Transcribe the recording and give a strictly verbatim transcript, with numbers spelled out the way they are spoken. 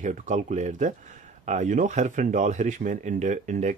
Have to calculate the uh, you know Herfindahl-Hirschman index.